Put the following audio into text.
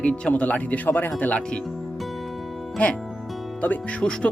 ইচ্ছা মতো লাঠি দিয়ে, সবার হাতে লাঠি। হ্যাঁ, তবে সুষ্ঠু।